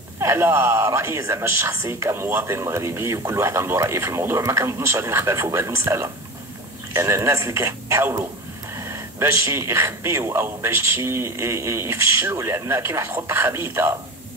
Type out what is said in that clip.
على رأيي زعما الشخصي كمواطن مغربي، وكل واحد عنده راي في الموضوع، ما كنظنش غادي نختلفوا بهذه المسألة، لأن الناس اللي كيحاولوا باش يخبيو او باش يفشلوا، لأن كاين واحد الخطة خبيثة.